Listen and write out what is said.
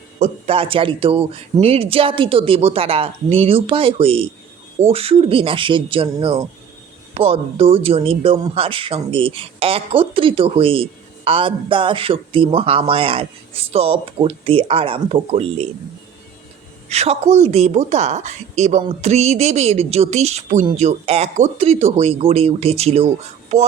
অত্যাচারিত নির্যাতিত দেবতারা নিরুপায় হয়ে অসুর বিনাশের জন্য পদ্মযোনি ব্রহ্মার সঙ্গে একত্রিত হয়ে আদ্যাশক্তি মহামায়ার স্তব করতে আরম্ভ করলেন। সকল দেবতা এবং ত্রিদেবের জ্যোতিষ্পুঞ্জ একত্রিত হয়ে গড়ে উঠেছিল।